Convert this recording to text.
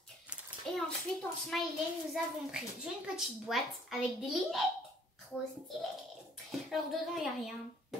Et ensuite, en smiley, nous avons pris une petite boîte avec des lunettes. Trop stylé. Alors dedans, il n'y a rien.